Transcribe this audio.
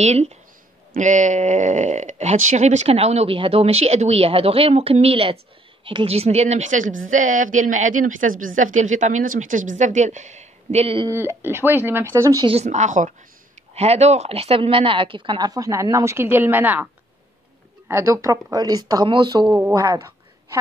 هادشي غير باش كنعاونوا به، هادو ماشي أدوية، هادو غير مكملات، حيت الجسم ديالنا محتاج بزاف ديال المعادن ومحتاج بزاف ديال الفيتامينات ومحتاج بزاف ديال الحوايج اللي ما محتاجهمش شي جسم آخر. هادو على حساب المناعة، كيف كنعرفوا حنا عندنا مشكل ديال المناعة. هادو بروبوليس، تغموس وهذا.